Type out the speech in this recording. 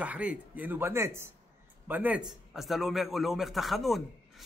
שחרית, היינו בנץ, אז אתה לא אומר תחנון.